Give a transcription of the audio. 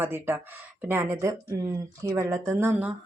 മതി കേട്ടോ. അപ്പം ഞാനിത് ഈ വെള്ളത്തിൽ നിന്നൊന്ന്.